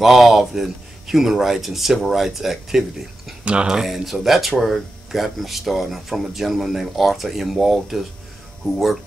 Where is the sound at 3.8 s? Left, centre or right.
Centre.